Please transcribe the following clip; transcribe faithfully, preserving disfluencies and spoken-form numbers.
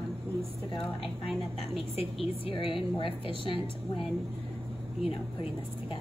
Needs to go. I find that that makes it easier and more efficient when, you know, putting this together.